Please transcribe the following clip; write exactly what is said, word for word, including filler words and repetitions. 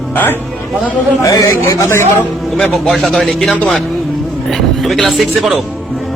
হ্যাঁ, এই, এই, এই, মাথায় ইয়ে করো। তুমি বয়স হয়নি। কি নাম তোমার? তুমি ক্লাস সিক্সে পড়ো।